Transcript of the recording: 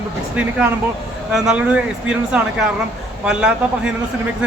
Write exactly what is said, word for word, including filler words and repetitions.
Big സ്ക്രീനിൽ കാണുമ്പോൾ ആ, നല്ലൊരു എക്സ്പീരിയൻസ് ആണ്. കാരണം വല്ലാത്ത പഹയൻ എന്ന സിനിമയ്ക്ക്.